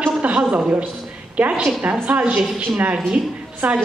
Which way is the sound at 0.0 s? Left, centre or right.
Right.